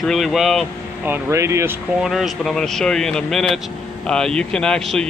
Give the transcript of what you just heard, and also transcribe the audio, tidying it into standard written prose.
Really well on radius corners, but I'm going to show you in a minute. You can actually